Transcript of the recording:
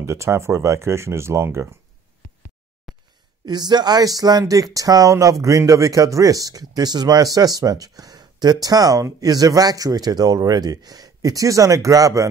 The time for evacuation is longer. Is the Icelandic town of Grindavik at risk? This is my assessment. The town is evacuated already. It is on a graben.